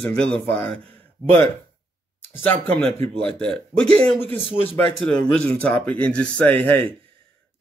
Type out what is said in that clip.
And vilifying. But stop coming at people like that. But again, we can switch back to the original topic and just say, hey,